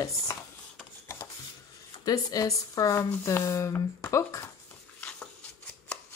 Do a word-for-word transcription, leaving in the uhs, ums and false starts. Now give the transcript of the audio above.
This. This is from the book.